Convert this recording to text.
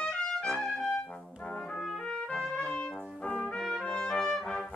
(no speech)